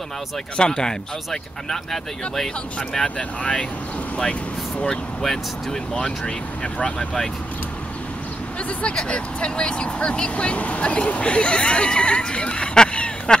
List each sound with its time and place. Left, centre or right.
0.6 s speech: centre
3.2 s speech: left
8.6 s speech: left